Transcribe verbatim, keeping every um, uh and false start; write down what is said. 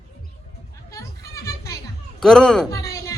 करून.